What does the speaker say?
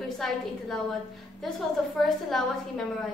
Recite a tilawat. This was the first tilawat he memorized.